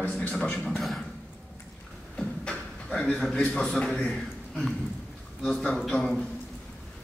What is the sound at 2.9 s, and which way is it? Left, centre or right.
A man's voice, centre.